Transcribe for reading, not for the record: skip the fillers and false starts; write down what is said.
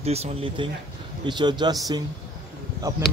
This only thing which you are just seeing. अपने।